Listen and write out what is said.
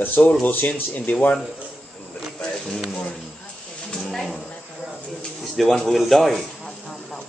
The soul who sins in the one is the one who will die.